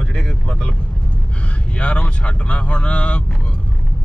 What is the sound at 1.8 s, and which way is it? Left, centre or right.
Speech, left.